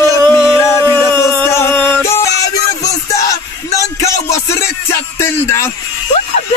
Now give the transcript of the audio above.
Beautiful star, beautiful star, なんか忘れちゃってんだ。